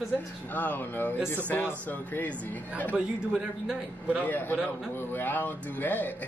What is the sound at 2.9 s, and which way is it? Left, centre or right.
Speech, centre.